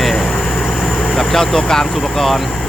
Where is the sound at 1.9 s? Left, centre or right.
Centre.